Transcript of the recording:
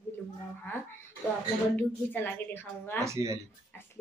भी लूँगा वहाँ, तो आपको बंदूक भी चला के दिखाऊंगा। असली वाली। असली।